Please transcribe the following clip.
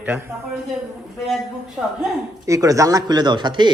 তারপরে যে bag book সব, হ্যাঁ। এই করে জানলা খুলে দাও সাথী।